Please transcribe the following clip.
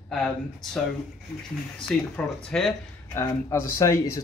So you can see the product here. As I say, it's a